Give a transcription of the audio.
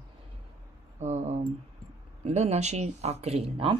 Lână și acril, da?